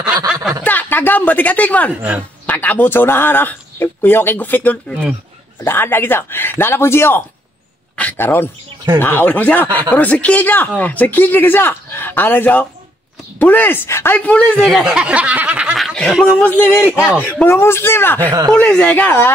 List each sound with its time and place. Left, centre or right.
0.3 s snicker: centre
0.7 s speech: left
2.0 s speech: right
2.4 s speech: left
5.6 s a man's voice: left
7.9 s a sound: left
8.2 s a man's voice: left
14.1 s a man's voice: centre
14.7 s speech: centre
15.7 s speech: centre
16.3 s speech: left
17.5 s a man's voice: left
18.5 s speech: centre; by 19.3 s left